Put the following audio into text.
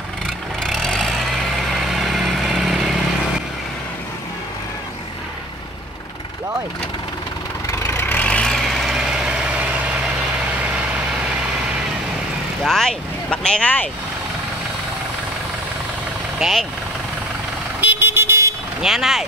Rồi. Rồi, bật đèn ơi. Kèn. Nhanh ơi.